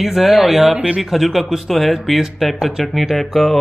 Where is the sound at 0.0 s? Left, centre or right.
Centre.